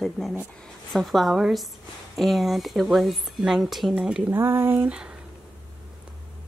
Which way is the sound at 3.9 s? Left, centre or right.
Centre.